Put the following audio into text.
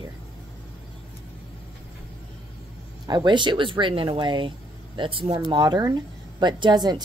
I wish it was written in a way that's more modern, but doesn't.